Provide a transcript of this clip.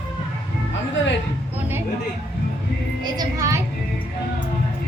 আমি তো রেডি। কোনে? এই যে ভাই।